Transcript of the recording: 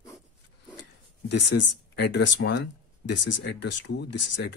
This is address 1, this is address 2, this is address.